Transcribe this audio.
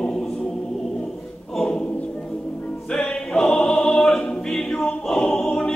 Senhor, Filho.